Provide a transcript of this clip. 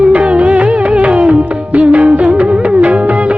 என் ஜன்னலில்.